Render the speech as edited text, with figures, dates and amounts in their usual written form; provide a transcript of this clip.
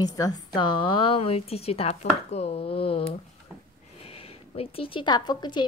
재밌었어. 물티슈 다 뽑고. 물티슈 다 뽑고.